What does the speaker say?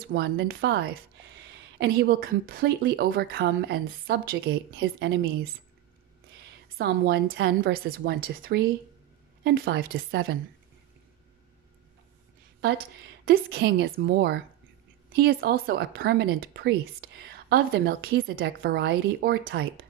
1 and 5, and he will completely overcome and subjugate his enemies. Psalm 110 verses 1 to 3 and 5 to 7. But this king is more. He is also a permanent priest of the Melchizedek variety or type.